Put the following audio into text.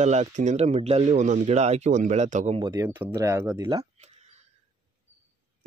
ಹಾಕ್ತೀನಿ ಅಂದರೆ ಮಿಡ್ಲಲ್ಲಿ ಒಂದೊಂದು ಗಿಡ ಹಾಕಿ ಒಂದು ಬೆಳೆ ತೊಗೊಬೋದು, ಏನು ತೊಂದರೆ ಆಗೋದಿಲ್ಲ.